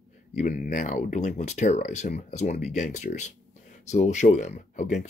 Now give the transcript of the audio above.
Even now, delinquents terrorize him as wannabe gangsters. So he'll show them how gangsters.